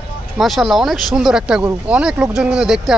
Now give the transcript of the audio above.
মাশাআল্লাহ, অনেক সুন্দর একটা গরু, অনেক লোকজন কিন্তু দেখতে।